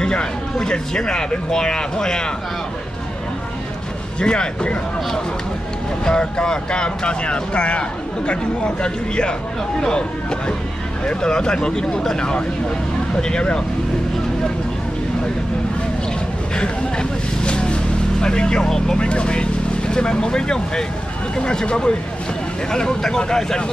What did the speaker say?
啥？我这钱啦，免看啦，看呀。钱啊，钱啊！加加加，要加啥？要加啊！要加酒我加酒你啊！哎，到老等无紧，你等下啊，等一下了。啊，免叫吼，无免叫嘿，这摆无免叫嘿，你感觉烧到尾？啊，若讲等我加会使。